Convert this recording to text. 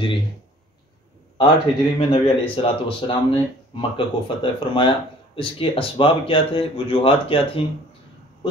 8 हिजरी में नबी अलैहिस्सलातु वस्सलाम ने मक्का को फ़तह फरमाया। इसके असबाब क्या थे, वजूहात क्या थीं?